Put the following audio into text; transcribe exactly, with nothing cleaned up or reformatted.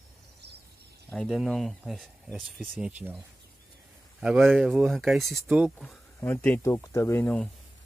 Ainda não é, é suficiente não. Agora eu vou arrancar esses tocos. Onde tem toco também não.